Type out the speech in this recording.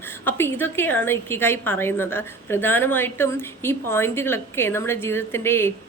അപ്പോൾ ഇതൊക്കെയാണ് ഇക്കിഗായി പറയുന്നത്. പ്രധാനമായിട്ടും ഈ പോയിന്റുകളൊക്കെ നമ്മുടെ ജീവിതത്തിന്റെ